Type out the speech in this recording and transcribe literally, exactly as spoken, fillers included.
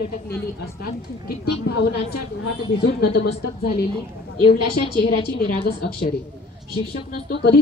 लटकलेली असतात कित्येक भावनांच्या डोहात भिजून नतमस्तक झालेली येवल्याशा चेहऱ्याची निरागस अक्षरे. शिक्षक नसतो कधी.